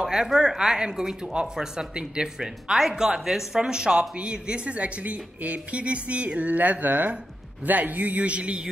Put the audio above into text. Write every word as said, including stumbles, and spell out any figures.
However, I am going to opt for something different. I got this from Shopee. This is actually a P V C leather that you usually use.